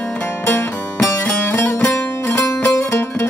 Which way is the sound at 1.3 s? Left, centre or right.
Left.